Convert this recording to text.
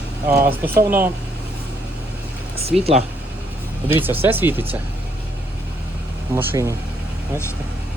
Стосовно світла, подивіться, все світиться в машині. Бачите?